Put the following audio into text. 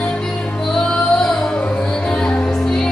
Beautiful, and I.